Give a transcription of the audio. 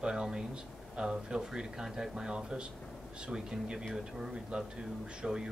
By all means, feel free to contact my office so we can give you a tour. We'd love to show you.